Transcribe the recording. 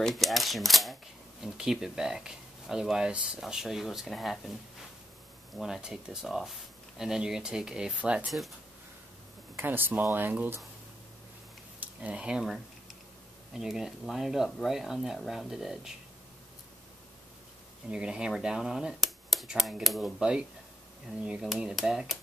Break the action back and keep it back. Otherwise, I'll show you what's going to happen when I take this off. And then you're going to take a flat tip, kind of small angled, and a hammer, and you're going to line it up right on that rounded edge. And you're going to hammer down on it to try and get a little bite, and then you're going to lean it back.